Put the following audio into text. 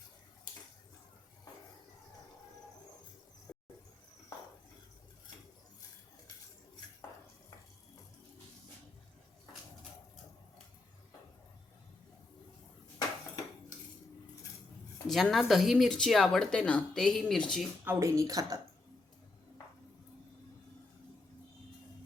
ज्यांना दही मिरची आवडते ना, तेही मिरची आवडीने खातात.